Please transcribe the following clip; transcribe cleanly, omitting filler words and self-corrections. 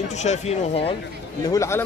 أنتم شايفينه هون اللي هو العلم.